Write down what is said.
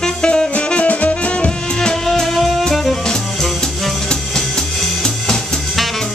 (no speech)